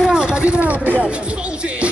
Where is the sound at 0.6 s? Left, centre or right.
Right.